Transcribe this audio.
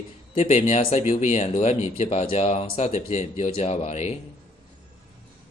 သစ်ပင်များစိုက်ပျိုးပေးရန်လိုအပ်မည်ဖြစ်ပါကြောင်းစသဖြင့်ပြောကြားပါတယ်။